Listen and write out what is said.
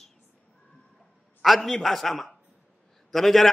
આજની ભાષામાં તમે જ્યારે